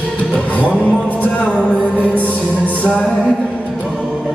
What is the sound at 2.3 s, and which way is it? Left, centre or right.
Music, right.